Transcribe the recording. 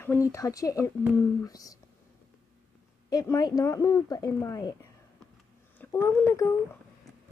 When you touch it, it moves. It might not move, but it might. Oh, I want to go.